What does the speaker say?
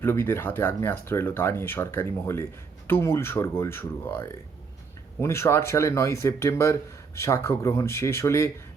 বিপ্লবীদের হাতে আগ্নেয়াস্ত্র এলো তা নিয়ে সরকারি মহলে তুমুল শোরগোল শুরু হয়। 1908 সালের 9 সেপ্টেম্বর সাক্ষ্য গ্রহণ শেষ হলে